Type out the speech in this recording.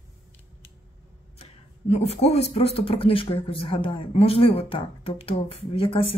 Ну, в когось просто про книжку якусь згадає. Можливо, так. Тобто якась.